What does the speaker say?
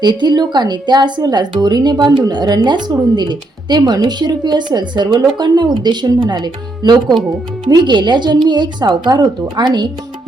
तेथील लोकांनी त्या अस्वलास दोरीने बांधून अरण्यात सोडून दिले. ते मनुष्यरूपी अस्वल सर्व लोकांना उद्देशून म्हणाले, लोक हो, मी गेल्या जन्मी एक सावकार होतो आणि